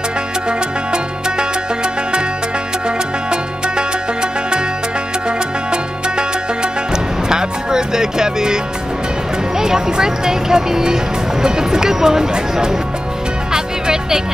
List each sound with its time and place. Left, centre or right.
0.5 s music: right
3.3 s music: right
5.7 s music: right
9.6 s speech: centre
13.5 s music: centre